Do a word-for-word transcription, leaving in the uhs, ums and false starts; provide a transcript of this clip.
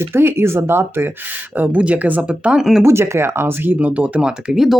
Піти і задати е, будь-яке запитання, не будь-яке, а згідно до тематики відео.